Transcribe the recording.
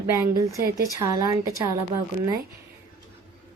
Bangles అయితే చాలా అంటే చాలా బాగున్నాయి.